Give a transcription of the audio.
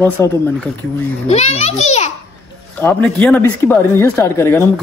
सा, तो मैंने कहा क्यों नहीं। मैंने किया। आपने किया ना, अभी इसकी बारी में ये स्टार्ट करेगा ना।